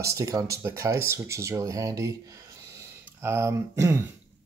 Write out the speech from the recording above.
Stick onto the case, which is really handy.